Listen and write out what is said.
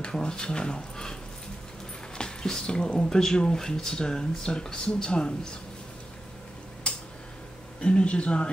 Before I turn off, just a little visual for you today instead, because sometimes images are